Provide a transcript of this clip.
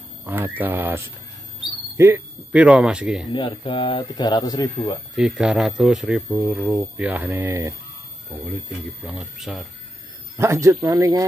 Atas. Iki piro, Mas, iki? Ini harga 300.000, Pak. Rp300.000 nih. Bonggolnya tinggi banget, besar. Lanjut maning.